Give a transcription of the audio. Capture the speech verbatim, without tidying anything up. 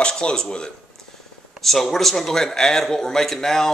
Clothes with it. So we're just gonna go ahead and add what we're making now.